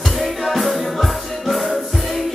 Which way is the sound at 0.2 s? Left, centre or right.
Centre.